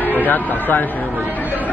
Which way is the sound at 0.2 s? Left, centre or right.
Left.